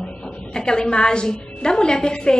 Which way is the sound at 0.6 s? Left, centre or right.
Centre.